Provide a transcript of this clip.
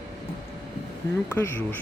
Ну, кажу ж.